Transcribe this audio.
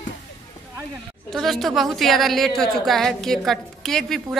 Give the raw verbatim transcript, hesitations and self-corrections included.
तो दोस्तों बहुत ही ज़्यादा लेट हो चुका है, cake cut cake भी पूरा।